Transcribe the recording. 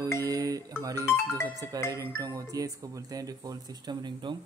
तो ये हमारी जो सबसे पहले रिंगटोन होती है इसको बोलते हैं default system ringtone.